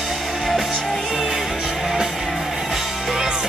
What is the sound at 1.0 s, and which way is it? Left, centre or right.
Music, centre.